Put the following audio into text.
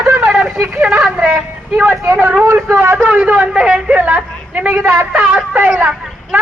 ಅದು ಮೇಡಮ್ ಶಿಕ್ಷಣ ಅಂದ್ರೆ. ಇವತ್ತೇನು ರೂಲ್ಸ್ ಅದು ಇದು ಅಂತ ಹೇಳ್ತಿರಲ್ಲ, ನಿಮಗಿದು ಅರ್ಥ ಆಗ್ತಾ ಇಲ್ಲ.